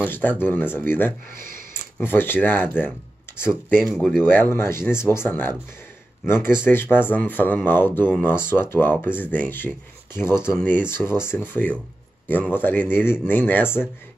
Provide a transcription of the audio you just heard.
Uma ditadura nessa vida. Não foi tirada? Se o Temer engoliu ela, imagina esse Bolsonaro. Não que eu esteja falando mal do nosso atual presidente. Quem votou nele foi você, não fui eu. Eu não votaria nele nem nessa.